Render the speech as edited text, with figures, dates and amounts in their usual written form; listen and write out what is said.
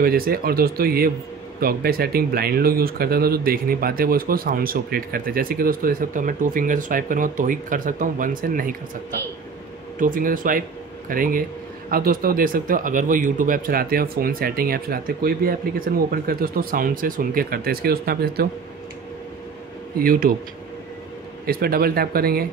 वजह से। और दोस्तों ये talkback setting blind लोग यूज़ करते हैं तो जो देख नहीं पाते वो इसको साउंड से ऑपरेट करते हैं। जैसे कि दोस्तों देख सकते हो मैं 2 फिंगर से स्वाइप करूँगा तो ही कर सकता हूँ, 1 से नहीं कर सकता। 2 फिंगर से स्वाइप करेंगे। अब दोस्तों देख सकते हो अगर वो यूट्यूब ऐप चलाते हैं, phone setting app चलाते हैं, कोई भी एप्लीकेशन वो ओपन करते हैं दोस्तों साउंड से सुन के करते हैं। इसके दोस्तों आप देख सकते हो यूट्यूब, इस पर डबल टैप करेंगे।